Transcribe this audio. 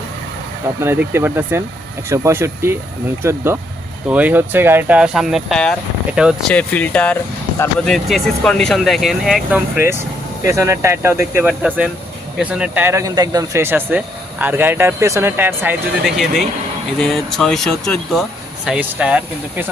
তো আপনারা দেখতে পারতেছেন 165 এবং 14। তো এই হচ্ছে গাড়িটার সামনের টায়ার, এটা হচ্ছে ফিল্টার। তারপর যে চেসিস কন্ডিশন দেখেন একদম ফ্রেশ। পেছনের টায়ারটাও দেখতে পারতেছেন, পেছনের টায়ারও কিন্তু একদম ফ্রেশ আছে। আর গাড়িটার পেছনের টায়ার সাইজ যদি দেখিয়ে দিই, এই যে 614 সাইজ টায়ার, কিন্তু পেছন।